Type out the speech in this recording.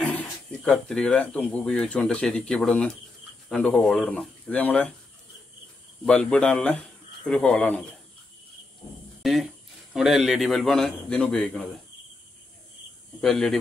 ഈ കത്രികയുടെ തുമ്പ് ഉപയോഗിച്ചുകൊണ്ട് ശരിക്കും ഇവിടെ ഒന്ന് രണ്ട് ഹോളിടണം. ഇത് നമ്മളെ ബൾബ് ഇടാനുള്ള ഒരു ഹോളാണത്. ഇനി നമ്മുടെ LED ബൾബാണ് ഇതിന് ഉപയോഗിക്കുന്നത്. അപ്പോൾ LED.